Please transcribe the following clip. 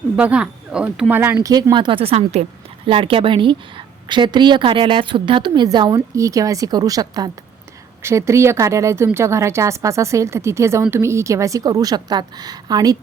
बघा, तुम्हाला आणखी एक महत्त्वाचं सांगते लाडक्या बहिणी, क्षेत्रीय कार्यालयातसुद्धा तुम्ही जाऊन eKYC करू शकतात. क्षेत्रीय कार्यालय तुमच्या घराच्या आसपास असेल तर तिथे जाऊन तुम्ही eKYC करू शकतात आणि.